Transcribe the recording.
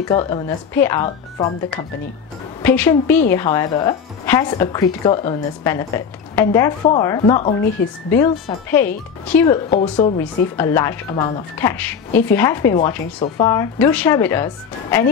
Illness payout from the company. Patient B, however, has a critical illness benefit, and therefore, not only his bills are paid, he will also receive a large amount of cash. If you have been watching so far, do share with us any